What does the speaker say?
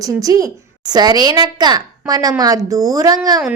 సరేనక్క, మనం ఆ దూరంగా.